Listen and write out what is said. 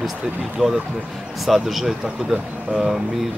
Ste i dodatne sadržaje, tako da mi